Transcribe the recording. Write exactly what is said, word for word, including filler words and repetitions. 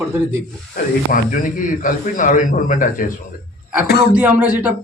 ফার্দারে দেখব। স্যার, এই পাঁচজনই কি কালপ্রিট না আরো ইনভলভমেন্ট আছে এর সঙ্গে? এখন অবধি আমরা যেটা।